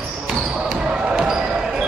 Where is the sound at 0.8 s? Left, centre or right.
Centre.